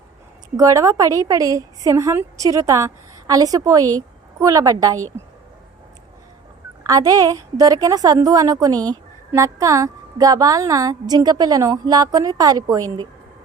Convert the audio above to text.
గొడవ పడి పడి సింహం, చిరుత అలసిపోయి కూలబడ్డాయి. అదే దొరికిన సందు అనుకుని నక్క గబాల్న జింకపిల్లను లాక్కుని పారిపోయింది.